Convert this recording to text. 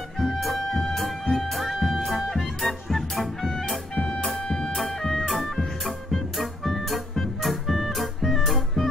(no speech)